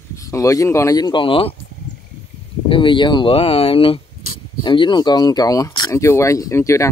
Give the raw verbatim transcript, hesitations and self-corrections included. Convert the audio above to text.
Hôm bữa dính con này dính con nữa. Cái video hôm bữa em em dính một con tròn, em chưa quay, em chưa đăng.